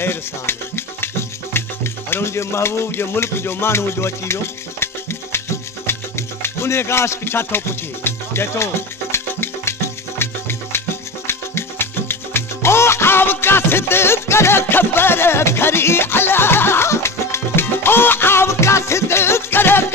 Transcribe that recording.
خير سان. پر ان جي محبوب جي ملڪ جو ماڻهو جو اچي ويو، انهي کان عاشق ڇا ٿو پڇي؟ چئي ٿو. او آو قاصد ڪر خبر کري الا، او آو قاصد ڪر.